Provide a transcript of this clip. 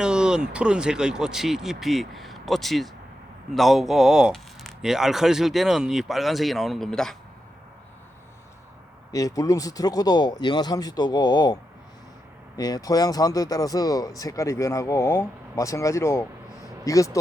푸른색의 꽃이 잎이 꽃이 나오고, 예, 알칼리성일 때는 이 빨간색이 나오는 겁니다. 예, 블룸스트로크도 영하 30도고, 예, 토양 산도에 따라서 색깔이 변하고, 마찬가지로 이것도.